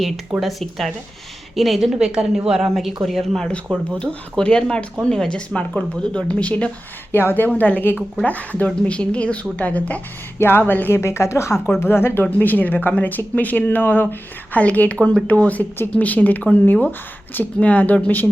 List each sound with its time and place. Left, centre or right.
0.3 s speech: centre
1.5 s a woman's voice: centre
3.8 s a woman's voice: centre